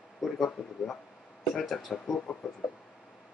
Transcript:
뿌리 꺾어주고요. 살짝 잡고 꺾어주고.